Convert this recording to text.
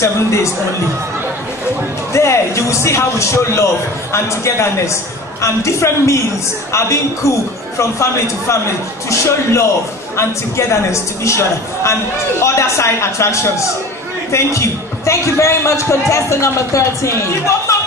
7 days only. There, you will see how we show love and togetherness, and different meals are being cooked from family to family to show love and togetherness to each other and other side attractions. Thank you. Thank you very much, contestant number 13.